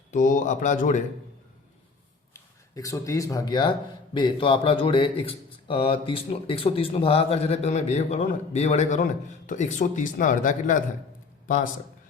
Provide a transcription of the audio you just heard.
તો આપણા જોડે 130 ભાગ્યા 2, તો આપણા જોડે 130નો ભાગાકાર જ્યારે તમે બે કરો ને, બે વડે કરો ને, તો 130ના અડધા કેટલા થાય? 65.